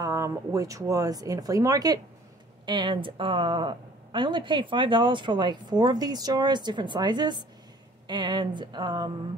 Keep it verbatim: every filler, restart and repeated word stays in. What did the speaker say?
Um, which was in a flea market. And uh, I only paid five dollars for like four of these jars, different sizes. And um,